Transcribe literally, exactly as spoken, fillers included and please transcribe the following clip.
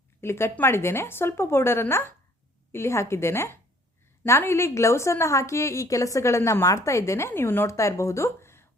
ಇಲ್ಲಿ ಕಟ್ ಮಾಡಿದ್ದೇನೆ. ಸ್ವಲ್ಪ ಪೌಡರನ್ನು ಇಲ್ಲಿ ಹಾಕಿದ್ದೇನೆ. ನಾನು ಇಲ್ಲಿ ಗ್ಲೌಸನ್ನು ಹಾಕಿಯೇ ಈ ಕೆಲಸಗಳನ್ನು ಮಾಡ್ತಾ ಇದ್ದೇನೆ, ನೀವು ನೋಡ್ತಾ ಇರಬಹುದು.